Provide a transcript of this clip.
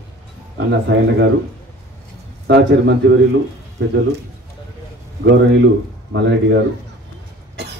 అన్న సాయన్న గారు, సహచర మంత్రివర్యులు పెద్దలు గౌరవనీయులు మల్లారెడ్డి గారు.